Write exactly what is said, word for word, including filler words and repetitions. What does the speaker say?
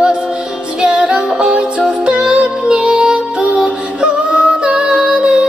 Z wiarą ojców tak niepokonany.